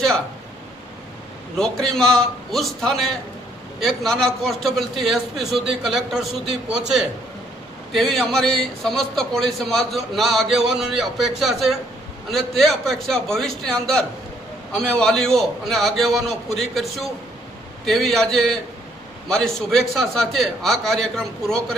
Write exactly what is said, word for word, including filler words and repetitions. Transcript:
નોકરીમાં ઉચ્ચ સ્થાને એક નાના કોન્સ્ટેબલથી એસપી સુધી, કલેક્ટર સુધી પહોંચે તેવી અમારી સમસ્ત કોળી સમાજના આગેવાનોની અપેક્ષા છે અને તે અપેક્ષા ભવિષ્યની અંદર અમે વાલીઓ અને આગેવાનો પૂરી કરીશું તેવી આજે મારી શુભેચ્છા સાથે આ કાર્યક્રમ પૂરો કરે.